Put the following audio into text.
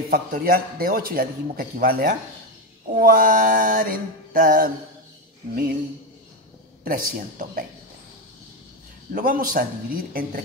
El factorial de 8 ya dijimos que equivale a 40.320. Lo vamos a dividir entre